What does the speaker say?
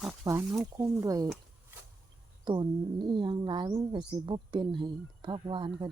ผักหวานเฮาคลุมด้วยต้นอิหยังหลายมันก็สิบ่เป็นให้ผักหวานก็